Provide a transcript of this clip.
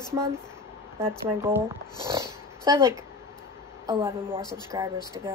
This month. That's my goal. So I have like 11 more subscribers to go.